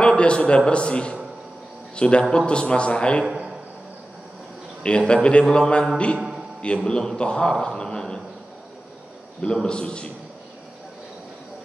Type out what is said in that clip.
Kalau dia sudah bersih, sudah putus masa haid, ya, tapi dia belum mandi, ya belum thaharah namanya, belum bersuci.